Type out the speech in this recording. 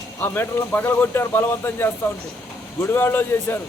ఆ మీటర్లను పగలగొట్టారు, బలవంతం చేస్తూ ఉంటే. గుడివాడలో చేశారు.